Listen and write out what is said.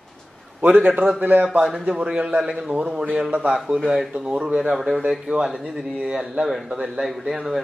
ഒരു കെട്ടിടത്തിലെ 15 മുറികളുടെ അല്ലെങ്കിൽ 100 മുറികളുടെ താക്കോലുമായിട്ട് 100 പേര് അവിടെ എവിടേക്കോ അലഞ്ഞു തിരിയുകയല്ല വേണ്ടത്, എല്ലാം ഇവിടെയാണ് വേണ്ടത്.